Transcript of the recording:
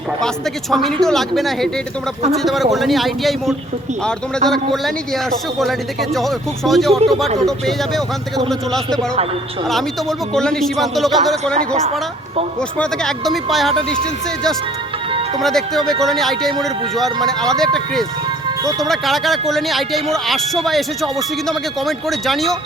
5 থেকে 6 মিনিটও লাগবে না, হেঁটে হেঁটে তোমরা পৌঁছে যেতে পারো কল্যাণী আইটিআই মোড়। আর তোমরা যারা কল্যাণী দিয়ে আসছো, কল্যাণী থেকে খুব সহজে অটো বা টোটো পেয়ে যাবে, ওখান থেকে তোমরা চলে আসতে পারো। আর আমি তো বলবো কল্যাণী সীমান্ত লোকাল ধরে কল্যাণী ঘোষপাড়া, ঘোষপাড়া থেকে একদমই পায়ে হাঁটা ডিস্টেন্সে জাস্ট তোমরা দেখতে পাবে কল্যাণী আইটিআই মোড়ের পুজো। আর মানে আলাদা একটা ক্রেজ। তো তোমরা কারা কারা কল্যাণী আইটিআই মোড় আসছো বা এসেছো, অবশ্যই কিন্তু আমাকে কমেন্ট করে জানিও।